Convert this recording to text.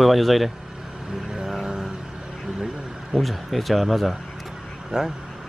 Bao nhiêu giây đây? Mười mấy giây. Ui giời, thế chờ bao giờ? Đấy.